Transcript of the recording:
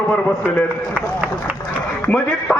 बरोबर बसलेले आहेत. म्हणजे.